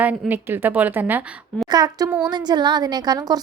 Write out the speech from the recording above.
നെക്കിലത്തെ പോലെ തന്നെ കറക്റ്റ് 3 ഇഞ്ചല്ല, അതിനേക്കാളും കുറച്ച്.